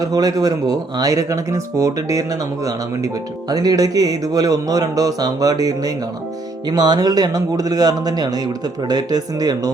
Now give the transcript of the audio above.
നാഗർഹോളയൊക്കെ വരുമ്പോൾ ആയിരക്കണക്കിന് സ്പോട്ടഡ് ഡീറിനെ നമുക്ക് കാണാൻ വേണ്ടി പറ്റും. അതിന്റെ ഇടയ്ക്ക് ഇതുപോലെ ഒന്നോ രണ്ടോ സാമ്പാർ ഡീറിനെയും കാണാം. ഈ മാനുകളുടെ എണ്ണം കൂടുതൽ കാരണം തന്നെയാണ് ഇവിടുത്തെ പ്രെഡേറ്റേഴ്സിന്റെ എണ്ണവും